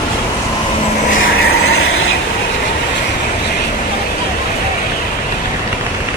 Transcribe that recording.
(no speech)